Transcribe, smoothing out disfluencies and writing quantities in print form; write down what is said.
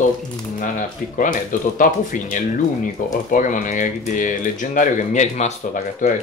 Un piccolo aneddoto, Tapu Fini è l'unico Pokémon leggendario che mi è rimasto da catturare.